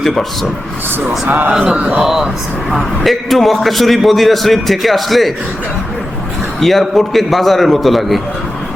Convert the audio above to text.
পারছো। একটু মক্কা শরীফ মদিনা শরীফ থেকে আসলে এয়ারপোর্টকে বাজারের মতো লাগে।